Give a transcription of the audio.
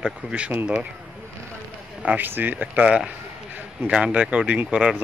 খুবই সুন্দর। আসছি একটা গান রেকর্ডিং করার।